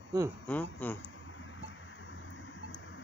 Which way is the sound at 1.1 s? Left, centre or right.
Left.